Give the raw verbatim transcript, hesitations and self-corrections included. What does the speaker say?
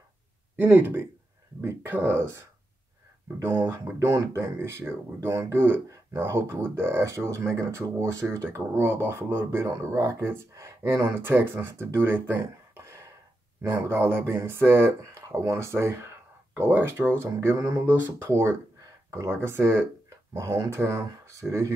You need to be, because we're doing, we're doing the thing this year. We're doing good. Now, I hope with the Astros making it to the World Series, they can rub off a little bit on the Rockets and on the Texans to do their thing. Now, with all that being said, I wanna say, go Astros. I'm giving them a little support 'cause, like I said, my hometown, city of Houston.